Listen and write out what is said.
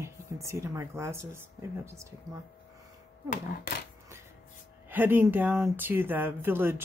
You can see it in my glasses. Maybe I'll just take them off. There we go. Heading down to the village.